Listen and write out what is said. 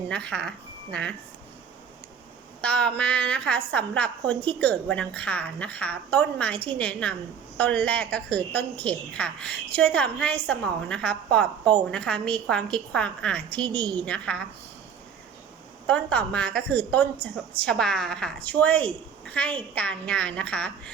นะคะนะ ต่อมานะคะสำหรับคนที่เกิดวันอังคารนะคะ ต้นไม้ที่แนะนำต้นแรกก็คือต้นเข็มค่ะ ช่วยทำให้สมองนะคะปลอดโปร่งนะคะ มีความคิดความอ่านที่ดีนะคะ ต้นต่อมาก็คือต้นชบาค่ะ ช่วยให้การงานนะคะ